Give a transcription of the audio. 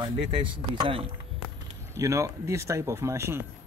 Latest design. You know, this type of machine.